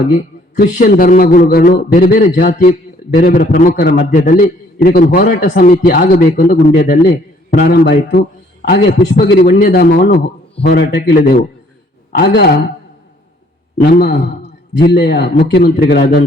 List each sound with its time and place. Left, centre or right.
0.6 s a man's voice: left
13.9 s a man's voice: left